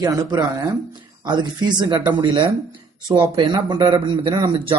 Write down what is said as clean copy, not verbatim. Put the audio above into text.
அனுப்புகிறாங்க. அதுக்கு ஃபீஸும் கட்ட முடியல. ஸோ அப்போ என்ன பண்ணுறாரு அப்படின்னு பார்த்தீங்கன்னா, நம்ம